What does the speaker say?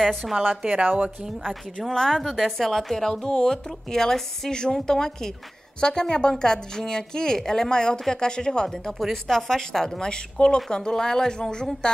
Desce uma lateral aqui de um lado, desce a lateral do outro e elas se juntam aqui. Só que a minha bancadinha aqui, ela é maior do que a caixa de roda, então por isso está afastado. Mas colocando lá, elas vão juntar.